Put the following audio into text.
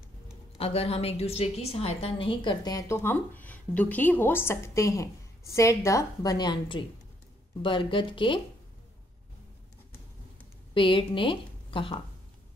अगर हम एक दूसरे की सहायता नहीं करते हैं तो हम दुखी हो सकते हैं। Said the banyan tree, बरगद के पेड़ ने कहा।